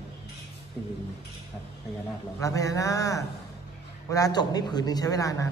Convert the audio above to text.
ที่เป็น พญานาค ลายพญานาค เวลาจบนี่ผืนหนึ่งใช้เวลานาน